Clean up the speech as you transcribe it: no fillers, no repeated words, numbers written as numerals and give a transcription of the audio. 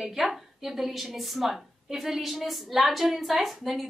If the lesion is small. If the lesion is larger in size, then you